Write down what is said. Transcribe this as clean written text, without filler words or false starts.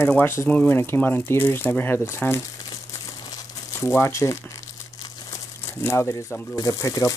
To watch this movie when it came out in theaters, never had the time to watch it. Now that it's on Blu-ray, I pick it up.